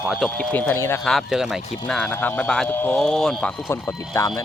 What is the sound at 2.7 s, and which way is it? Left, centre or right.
Speech, left.